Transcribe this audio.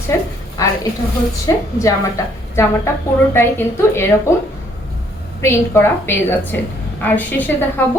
আর এটা হচ্ছে জামাটা, জামাটা পুরোটাই কিন্তু এরকম প্রিন্ট করা পেয়ে যাচ্ছেন। আর শেষে দেখাবো।